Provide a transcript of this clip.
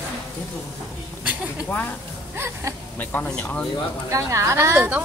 Chết luôn. Kinh quá. Mày con là nhỏ hơn. Con nhỏ đó.